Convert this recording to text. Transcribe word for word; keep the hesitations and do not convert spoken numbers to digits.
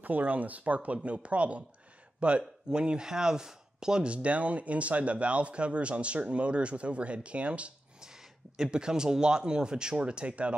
Pull around the spark plug, no problem. But when you have plugs down inside the valve covers on certain motors with overhead cams, it becomes a lot more of a chore to take that